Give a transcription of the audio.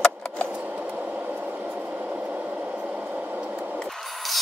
(no speech)